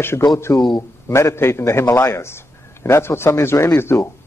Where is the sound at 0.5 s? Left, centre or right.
Left.